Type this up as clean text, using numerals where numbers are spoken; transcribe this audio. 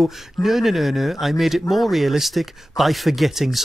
No, no, no, no. I made it more realistic by forgetting.